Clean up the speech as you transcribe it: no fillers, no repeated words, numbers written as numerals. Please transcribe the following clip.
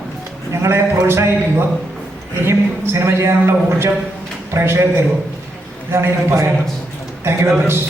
ഞങ്ങളെ പ്രോത്സാഹിപ്പിക്കുക, ഇനിയും സിനിമ ചെയ്യാനുള്ള ഊർജം പ്രേക്ഷകർ തരുക. ഇതാണ് എനിക്ക് പറയാനുള്ളത്. Thank you very much.